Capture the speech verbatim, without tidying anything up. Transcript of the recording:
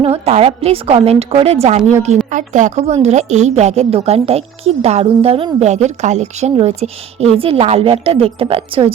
তারা please comment করে জানিও কিন্তু। আর দেখো বন্ধুরা, এই ব্যাগের দোকানটায় কি দারুণ দারুণ ব্যাগের কালেকশন রয়েছে। এই যে লাল ব্যাগটা দেখতে পাচ্ছ।